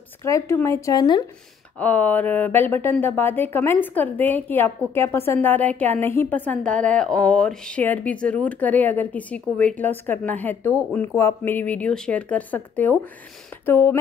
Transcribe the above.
Subscribe to my channel और bell button दबा दें, कमेंट्स कर दें कि आपको क्या पसंद आ रहा है, क्या नहीं पसंद आ रहा है, और शेयर भी ज़रूर करें। अगर किसी को वेट लॉस करना है तो उनको आप मेरी वीडियो शेयर कर सकते हो। तो मैं